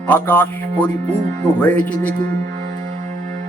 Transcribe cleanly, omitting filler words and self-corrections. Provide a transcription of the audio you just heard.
আকাশ পরিপূর্ণ হয়েছে দেখে।